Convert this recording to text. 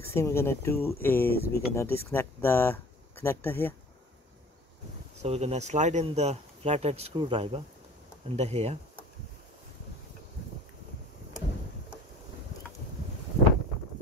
Next thing we're going to do is we're going to disconnect the connector here. So we're going to slide in the flathead screwdriver under here.